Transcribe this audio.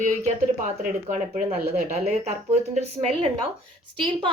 ഉപയോഗിക്കാത്തൊരു പാത്രം എടുക്കുകയാണ് എപ്പോഴും നല്ലത് കേട്ടോ. അല്ലെങ്കിൽ കർപ്പൂരത്തിന്റെ ഒരു സ്മെല്ലുണ്ടാവും. സ്റ്റീൽ.